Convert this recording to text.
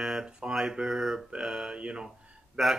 fiber, you know, back.